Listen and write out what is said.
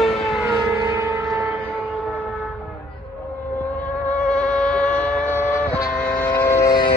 (no speech)